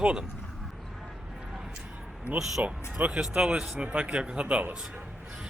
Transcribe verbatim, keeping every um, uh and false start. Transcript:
Згодом. Ну що, трохи сталося не так, як гадалось.